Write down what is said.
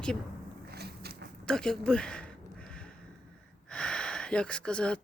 Так якби, як сказати.